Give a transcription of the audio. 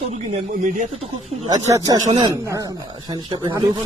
মিডিয়াতে তো খুব সুন্দর। আচ্ছা আচ্ছা, শোনেন একটু।